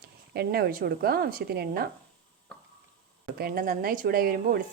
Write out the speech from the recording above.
എണ്ണ ഒഴിച്ചു കൊടുക്കുക. ആവശ്യത്തിന് എണ്ണ. എണ്ണ നന്നായി ചൂടായി വരുമ്പോൾ ഒരു